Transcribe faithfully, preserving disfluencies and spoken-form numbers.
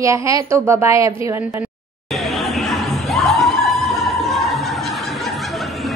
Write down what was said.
है। तो bye bye everyone.